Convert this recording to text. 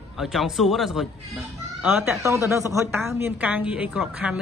ឲ្យចង់សួរណាសុខុច តាក់ទងទៅនឹងសុខុច តើមានការងារអីក្របខ័ណ្ឌ?